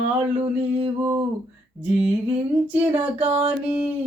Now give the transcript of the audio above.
నీవు జీవించిన కానీ.